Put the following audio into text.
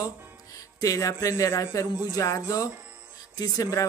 Te la prenderai per un bugiardo? Ti sembrava